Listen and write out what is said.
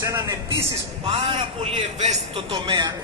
Σε έναν επίσης πάρα πολύ ευαίσθητο τομέα.